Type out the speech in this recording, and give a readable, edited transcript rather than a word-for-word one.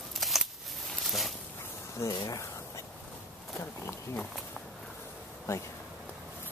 It's not there. It's gotta be in here. Like,